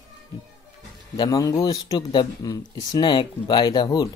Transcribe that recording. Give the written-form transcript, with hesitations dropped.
The mongoose took the snake by the hood.